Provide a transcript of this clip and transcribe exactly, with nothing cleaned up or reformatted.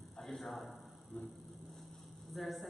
I can try. Is there a second?